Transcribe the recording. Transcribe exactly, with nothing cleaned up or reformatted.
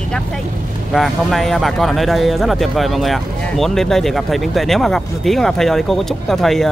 Gặp thầy. Và hôm nay bà con ở nơi đây rất là tuyệt vời mọi người ạ. Muốn đến đây để gặp thầy Minh Tuệ. Nếu mà gặp tí gặp thầy rồi thì cô có chúc cho thầy.